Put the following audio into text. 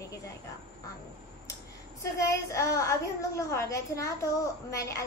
लेके जाएगा। आमीन। सो गाइस, अभी हम लोग लाहौर गए थे ना, तो मैंने।